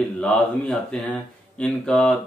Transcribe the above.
लाजमी आते हैं। इनका।